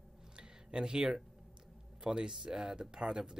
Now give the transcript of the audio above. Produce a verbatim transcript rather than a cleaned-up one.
And here, for this uh, the part of